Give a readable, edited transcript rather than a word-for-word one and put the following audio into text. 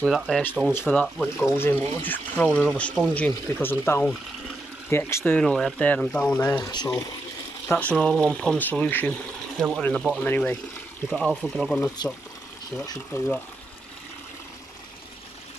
With that air stones for that when it goes in, but I'll just throw another sponge in because I'm down the external head there, I'm down there, so that's an all one pond solution. Filter in the bottom anyway. You've got Alfagrog on the top, so that should do that.